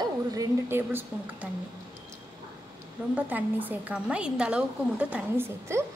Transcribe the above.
ஒரு 2 டேபிள் ஸ்பூனுக்கு தண்ணி, ரொம்ப தண்ணி சேர்க்காம இந்த அளவுக்கு மட்டும் தண்ணி சேர்த்து.